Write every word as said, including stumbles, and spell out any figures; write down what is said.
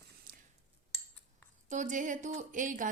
তো যেহেতু এই।